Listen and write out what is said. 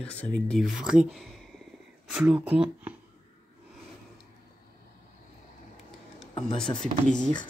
Avec des vrais flocons. Ah bah ça fait plaisir.